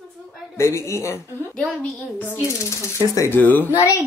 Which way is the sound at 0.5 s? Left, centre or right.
Left.